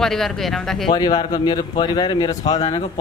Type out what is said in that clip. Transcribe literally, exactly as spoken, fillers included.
परिवारको हेराउँदाखेरि परिवारको मेरो परिवार मेरो छजनाको।